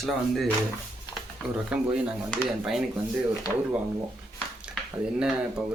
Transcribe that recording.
ஆக்சுவலாக வந்து ஒரு பக்கம் போய் நாங்கள் வந்து என் பையனுக்கு வந்து ஒரு பவுட்ரு வாங்குவோம். அது என்ன பவுடர்?